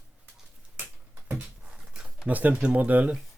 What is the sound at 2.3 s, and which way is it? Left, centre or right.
Speech, right.